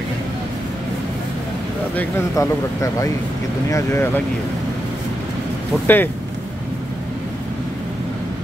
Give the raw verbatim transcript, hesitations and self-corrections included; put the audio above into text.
देखने से ताल्लुक़ रखता है भाई, ये दुनिया जो है अलग ही है। भुट्टे।